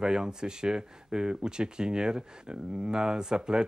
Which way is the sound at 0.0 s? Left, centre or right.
Right.